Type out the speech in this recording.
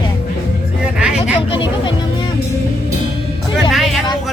เสียไหน เขาจงตัวนี้ก็เป็นงามๆ เสียไหนยังลูก